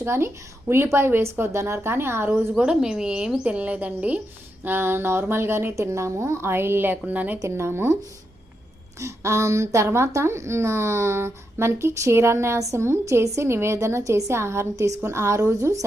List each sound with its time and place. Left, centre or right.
0.0 s a woman's voice: right
2.6 s a woman's voice: centre
7.3 s speech: right
9.0 s speech: right